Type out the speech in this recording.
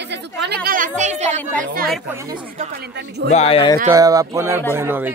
Se supone que a las 6 se va a calentar el cuerpo. Yo necesito calentar mi cuerpo. Vaya, esto ya va a poner bueno,